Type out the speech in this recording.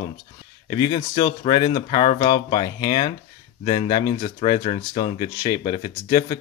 If you can still thread in the power valve by hand, then that means the threads are still in good shape. But if it's difficult,